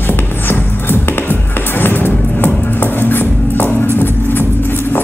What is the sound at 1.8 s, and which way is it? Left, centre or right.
Music, left.